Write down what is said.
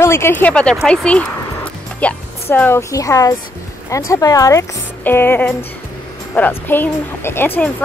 Really good here, but they're pricey. Yeah, so he has antibiotics and what else? Pain, anti-inflammatory.